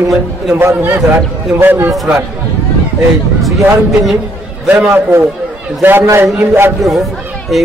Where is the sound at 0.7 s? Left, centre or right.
Right.